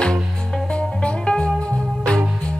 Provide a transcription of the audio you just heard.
(no speech)